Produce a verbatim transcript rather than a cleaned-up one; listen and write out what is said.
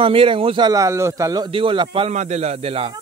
Miren, usa la, los talones, digo las palmas de la, de la,